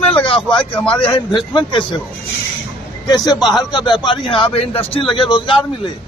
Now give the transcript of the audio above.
में लगा हुआ है कि हमारे यहाँ इन्वेस्टमेंट कैसे हो, कैसे बाहर का व्यापारी यहाँ पे इंडस्ट्री लगे, रोजगार मिले।